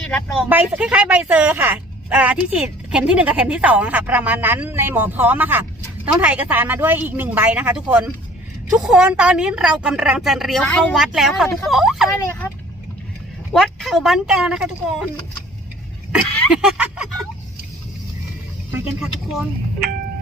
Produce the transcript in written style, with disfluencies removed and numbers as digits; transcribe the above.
รับรอง ใบคล้ายๆใบ cer ค่ะที่ฉีดเข็มที่1กับเข็มที่2ค่ะ ประมาณนั้นในหมอพร้อมอะค่ะ ต้องถ่ายเอกสารมาด้วยอีกหนึ่งใบนะคะ ทุกคน ทุกคนตอนนี้เรากำลังจะเลี้ยวเข้าวัดแล้วค่ะ ทุกคน ใช่เลยครับ วัดเขาบ้านกานะคะ ทุกคน ไปกันค่ะทุกคน